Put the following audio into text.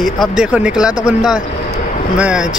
अब देखो निकला तो बंदा, मैं।